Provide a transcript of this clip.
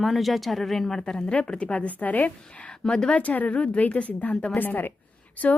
ರಾಮಾನುಜಾಚಾರ್ಯರು ಏನು ಮಾಡ್ತಾರೆ ಅಂದರೆ ಪ್ರತಿಪಾದಿಸ್ತಾರೆ. ಮಧ್ವಾಚಾರ್ಯರು ದ್ವೈತ ಸಿದ್ಧಾಂತವನ್ನು. ಸೊ